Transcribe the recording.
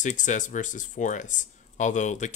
6S versus 4S, although the